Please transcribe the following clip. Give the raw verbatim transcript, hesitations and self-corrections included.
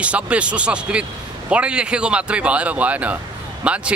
सभ्य सुसंस्कृत पढे लेखेको मात्रै भएर भएन, मान्छे।